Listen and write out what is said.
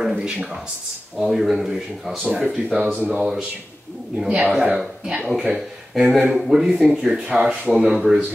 Renovation costs. All your renovation costs. So $50,000, you know, back out. Yeah. Okay. And then what do you think your cash flow number is?